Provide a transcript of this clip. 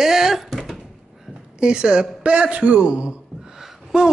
There is a bedroom.